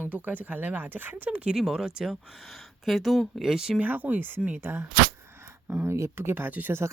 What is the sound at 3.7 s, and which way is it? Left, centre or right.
Speech, right.